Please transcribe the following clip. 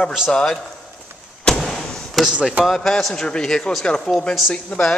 Driver's side. This is a 5-passenger vehicle. It's got a full bench seat in the back.